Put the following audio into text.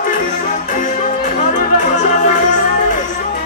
On y va, allez, allez, allez.